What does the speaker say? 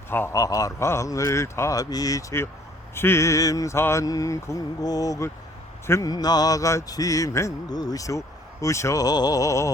발왕을 다비지어 심산궁곡을 샘나같이 맹그쇼.